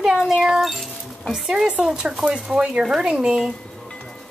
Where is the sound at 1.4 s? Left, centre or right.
Centre.